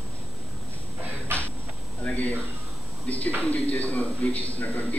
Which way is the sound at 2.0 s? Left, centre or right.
Left.